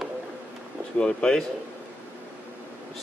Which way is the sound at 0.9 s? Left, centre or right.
Centre.